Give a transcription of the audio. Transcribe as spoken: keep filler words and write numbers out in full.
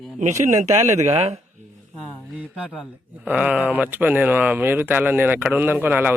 Machine నేను తేలేదుగా. ఈ పేటాలు. ఆ, మర్చిపోయాను నేను. ఆ, మీరు తేలా, నేను అక్కడ ఉందనుకుని అలా.